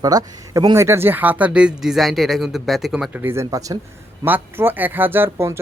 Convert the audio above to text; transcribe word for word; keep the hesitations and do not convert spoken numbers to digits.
আপনারা। এবং এটার যে হাতার ডিজাইনটা, এটা কিন্তু ব্যতিক্রম একটা ডিজাইন পাচ্ছেন। মাত্র এক হাজার পঞ্চাশ।